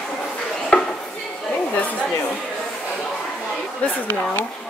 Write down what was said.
I think this is new. This is new.